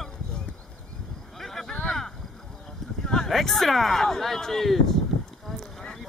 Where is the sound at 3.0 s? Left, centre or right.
Centre.